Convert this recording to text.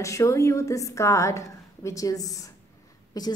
I'll show you this card, which is